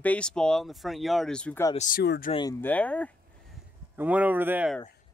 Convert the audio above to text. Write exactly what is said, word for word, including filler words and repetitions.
Baseball out in the front yard is we've got a sewer drain there and one over there.